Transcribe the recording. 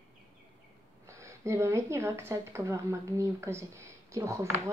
זה באמת נראה קצת כבר מגניב כזה, כאילו חבורה.